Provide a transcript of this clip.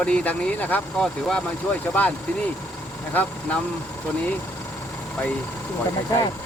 ดีทางนี้นะครับ ก็ถือว่ามาช่วยชาวบ้านที่นี่นะครับนำตัวนี้ ไปปล่อยไกลๆ